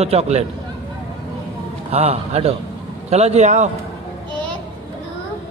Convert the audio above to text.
Chocolate. हाँ हटो, चलो जी आओ। 1 2।